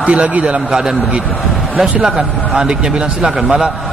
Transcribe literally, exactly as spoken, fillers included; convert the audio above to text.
Lagi dalam keadaan begitu. Dan silakan, adiknya bilang silakan. Malah.